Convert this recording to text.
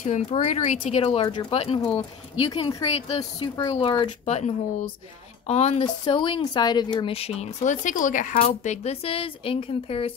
To embroidery to get a larger buttonhole, you can create those super large buttonholes on the sewing side of your machine. So let's take a look at how big this is in comparison.